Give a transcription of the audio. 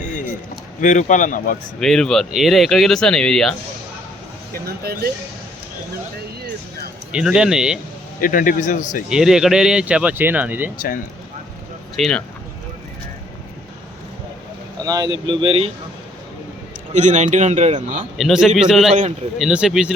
1000 రూపాయలు అన్న బాక్స్. 1000 రూపాయలు. ఏరియా ఎక్కడికి వెళ్తాను ఏరియా? ఎన్ని ఉంటాయి అన్నీ? ఈ 20 పీసెస్ వస్తాయి. ఏరియా ఎక్కడ ఏరియా? చేప చైనా ఇది? చైనా. చైనా. అన్న, ఇది బ్లూబెర్రీ, ఇది 1900 అన్న. ఎన్ని వస్తాయి పీసులు? 500. ఎన్ని వస్తాయి పీసులు?